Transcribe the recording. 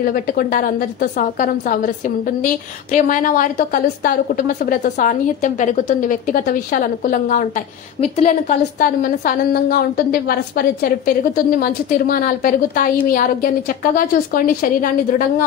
నిలబెట్టుకుంటారు. అందరితో సహకారం, సామరస్యం ఉంటుంది. ప్రియమైన వారితో కలుస్తారు. కుటుంబ సభ్యులతో సాన్నిహిత్యం పెరుగుతుంది. వ్యక్తిగత విషయాలు అనుకూలంగా ఉంటాయి. మిత్రులను కలుస్తారు. మనసు ఆనందంగా ఉంటుంది. పరస్పర చర్య పెరుగుతుంది. మంచి తీర్మానాలు పెరుగుతాయి. మీ ఆరోగ్యాన్ని చక్కగా చూసుకోండి. శరీరాన్ని దృఢంగా